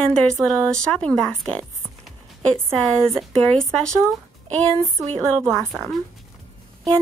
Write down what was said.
And there's little shopping baskets. It says Berry Special and Sweet Little Blossom. And